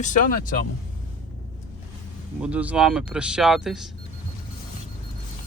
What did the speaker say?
Все на цьому. Буду з вами прощатись.